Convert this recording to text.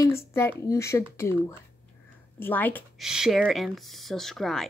Things that you should do. Like, share, and subscribe.